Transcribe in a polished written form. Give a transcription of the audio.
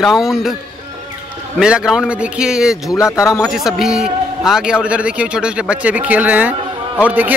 Ground, मेला ground में देखिए ये झूला तारा माची सब भी आ गया। और इधर देखिए छोटे छोटे बच्चे भी खेल रहे हैं। और देखिए।